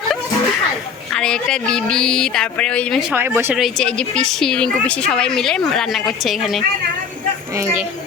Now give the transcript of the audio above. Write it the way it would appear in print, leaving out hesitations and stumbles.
আর একটা দিদি, তারপরে ওই সবাই বসে রয়েছে, এই যে পিসি, রিঙ্কু পিসি সবাই মিলে রান্না করছে এখানে। এই যে।